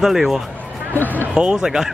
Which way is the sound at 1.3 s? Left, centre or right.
Centre.